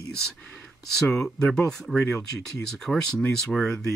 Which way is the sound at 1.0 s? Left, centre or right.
Centre.